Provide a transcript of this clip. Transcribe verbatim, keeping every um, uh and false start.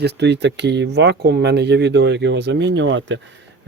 Стоїть такий вакуум, у мене є відео, як його замінювати.